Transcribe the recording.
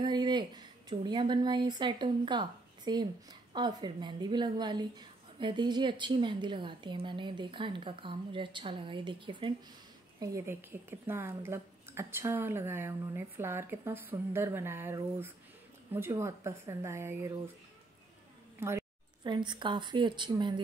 खरीदे, चूड़ियाँ बनवाई सेट उनका सेम, और फिर मेहंदी भी लगवा ली। और वैदेही जी अच्छी मेहंदी लगाती हैं, मैंने देखा इनका काम, मुझे अच्छा लगा। ये देखिए फ्रेंड, ये देखिए कितना मतलब अच्छा लगाया उन्होंने, फ्लावर कितना सुंदर बनाया रोज़, मुझे बहुत पसंद आया ये रोज़। और फ्रेंड्स काफ़ी अच्छी मेहंदी।